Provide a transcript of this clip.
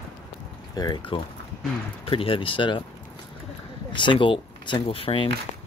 Very cool. Pretty heavy setup. Single frame.